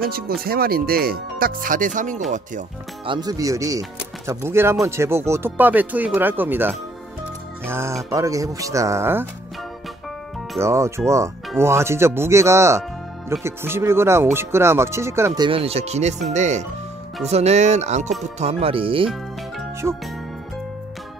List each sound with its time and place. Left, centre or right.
0.4 s speech: right
3.1 s speech: centre
10.6 s speech: centre
19.8 s speech: centre